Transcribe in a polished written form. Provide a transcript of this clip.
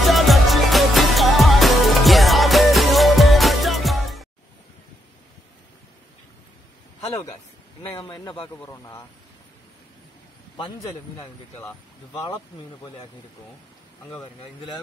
Hello guys, இன்னைக்கு நம்ம என்ன பார்க்க போறோம்னா பஞ்சல மீனாக இருக்கலாம். இது வளர்ப்பு மீன் போல இருக்கும். அங்க பாருங்க, இதுல.